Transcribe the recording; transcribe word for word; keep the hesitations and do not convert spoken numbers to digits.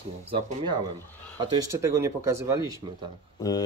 Zapomniałem. A to jeszcze tego nie pokazywaliśmy, tak.